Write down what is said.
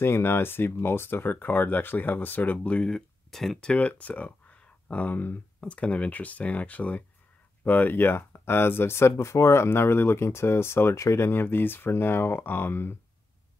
Seeing now, I see most of her cards actually have a sort of blue tint to it, so that's kind of interesting actually. But yeah, as I've said before, I'm not really looking to sell or trade any of these for now.